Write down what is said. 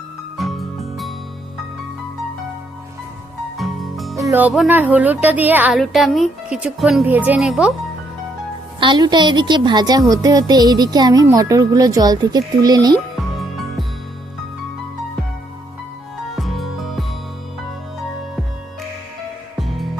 লবণ আর হলুদটা দিয়ে আলুটা আমি কিছুক্ষণ ভেজে নেব। আলুটা এদিকে ভাজা হতে হতে এইদিকে আমি মটরগুলো জল থেকে তুলে নিই।